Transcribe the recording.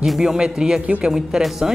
de biometria aqui, o que é muito interessante.